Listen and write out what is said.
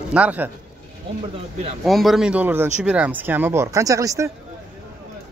Narxi 11 dan o'tib beramiz. 11 ming dollardan tushib beramiz, kami bor. Qancha qilishdi?